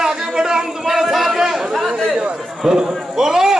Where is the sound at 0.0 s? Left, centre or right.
Centre.